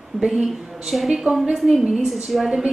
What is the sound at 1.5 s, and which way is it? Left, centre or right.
Speech, centre.